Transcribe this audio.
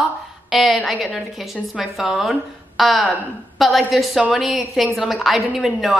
and I get notifications to my phone. But like there's so many things that I'm like, I didn't even know.